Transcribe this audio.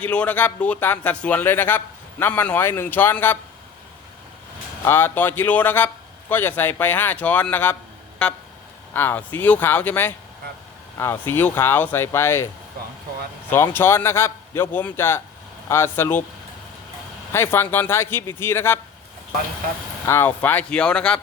กิโลนะครับ ดูตามสัดส่วนเลยนะครับ น้ำมันหอย1ช้อนครับ ต่อกิโลนะครับ ก็จะใส่ไป5ช้อนนะครับครับ อ้าวซีอิ๊วขาวใช่ไหม ครับ อ้าวซีอิ๊วขาวใส่ไป 2ช้อน 2ช้อนนะครับ เดี๋ยวผมจะ สรุป ให้ฟังตอนท้ายคลิปอีกทีนะครับ ช้อนครับ อ้าวฝาเขียวนะครับ